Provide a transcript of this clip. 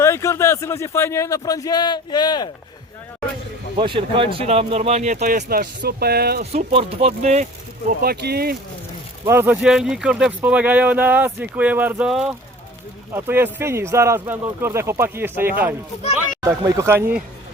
No i kurde, jacy ludzie fajnie na prądzie? Yeah! Bo się kończy nam normalnie, to jest nasz super support wodny. Chłopaki bardzo dzielni, kurde, wspomagają nas, dziękuję bardzo. A tu jest finish, zaraz będą, kurde, chłopaki jeszcze jechali. Tak, moi kochani.